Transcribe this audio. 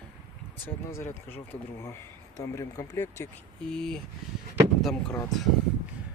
Це одна зарядка, жовта друга. Там ремкомплектик і домкрат.